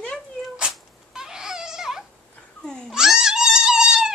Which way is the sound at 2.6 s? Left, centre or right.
Centre.